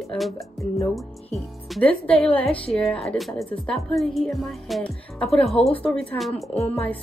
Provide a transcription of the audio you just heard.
Of no heat. This day last year, I decided to stop putting heat in my head. I put a whole story time on my